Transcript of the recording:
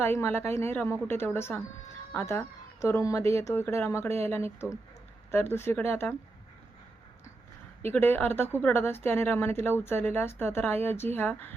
आई मला काही नाही, रमा कुठे तेवढं सांग. आता तो रूममध्ये येतो, इकडे रमाकडे यायला निघतो. तर दुसरीकडे आता इकडे अर्धा खूप रडत असते आणि रमाने तिला उचललेलं असतं. तर आई आजी ह्या.